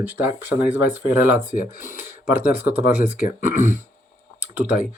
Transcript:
Tak? Przeanalizować swoje relacje partnersko-towarzyskie. Tutaj.